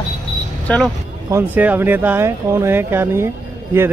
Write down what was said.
चलो कौन से अभिनेता है, कौन है, क्या नहीं है, ये।